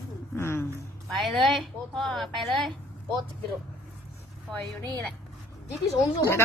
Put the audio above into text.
อืม ไปเลยพ่อไปเลย Wat ik คอยอยู่นี่แหละ Dit is onze hond.